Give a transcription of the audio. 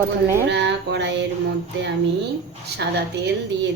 প্রথমে কড়াইয়ের মধ্যে আমি সাদা তেল দিয়ে।